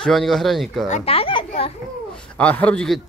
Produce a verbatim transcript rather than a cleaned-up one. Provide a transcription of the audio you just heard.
지환이가 하라니까. 아, 나갈 거야. 아, 할아버지 그.